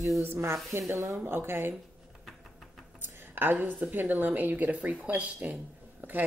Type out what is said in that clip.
Use my pendulum, okay? I use the pendulum and you get a free question, okay?